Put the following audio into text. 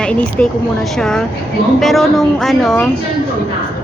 Ini-stay ko muna siya. Pero nung ano,